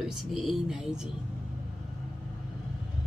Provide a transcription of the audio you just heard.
Isin eeyinaa jee.